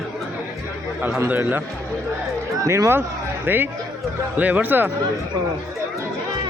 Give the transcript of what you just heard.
আলহামদুলিল্লাহ। নির্মল দেই লয়ে পড়ছ।